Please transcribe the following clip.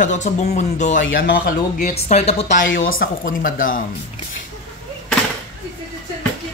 Shoutout sa buong mundo. Ayan mga kalugit. Start na po tayo sa kuko ni Madam.